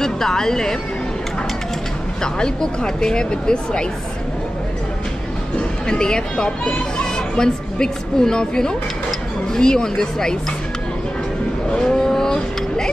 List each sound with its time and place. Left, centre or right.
0.0 s speech: centre
2.2 s speech: centre
5.9 s a woman's voice: centre
11.7 s cattle: centre